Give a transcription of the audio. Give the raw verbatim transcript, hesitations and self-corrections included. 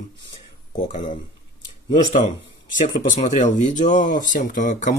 коконом. Ну что, все, кто посмотрел видео, всем, кто кому